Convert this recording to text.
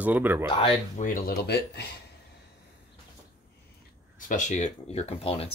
A little bit or what? I'd wait a little bit, especially your components.